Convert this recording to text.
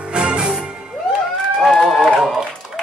Oh.